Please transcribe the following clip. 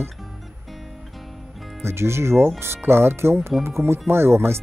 No dia de jogos, claro que é um público muito maior, mas